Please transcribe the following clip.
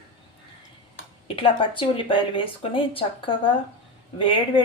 ఇట్లా పచ్చి ఉల్లిపాయలు వేసుకుని చక్కగా వేడి.